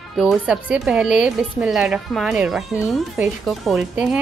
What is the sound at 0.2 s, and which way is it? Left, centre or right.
A woman's voice, centre.